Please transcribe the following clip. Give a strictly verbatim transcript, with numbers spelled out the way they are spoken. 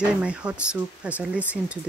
Enjoy my hot soup as I listen to the